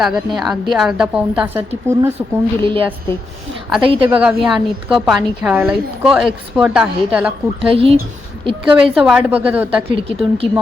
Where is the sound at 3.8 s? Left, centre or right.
Right.